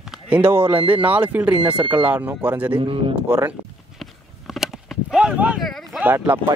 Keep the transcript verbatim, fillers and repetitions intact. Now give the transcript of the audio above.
இந்த ஓவர்லேருந்து நாலு fielder inner circle ஆடணும் குறைஞ்சது. ஒரு ரன். பேட்டில்.